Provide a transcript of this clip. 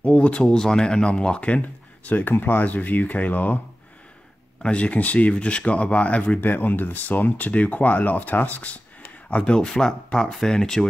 All the tools on it are non-locking, so it complies with UK law. And as you can see, you've just got about every bit under the sun to do quite a lot of tasks. I've built flat pack furniture.